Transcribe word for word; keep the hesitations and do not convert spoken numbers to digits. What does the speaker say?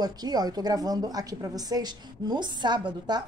Aqui, ó, eu tô gravando aqui pra vocês no sábado, tá?